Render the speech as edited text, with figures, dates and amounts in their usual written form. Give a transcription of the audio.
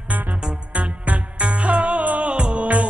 Oh.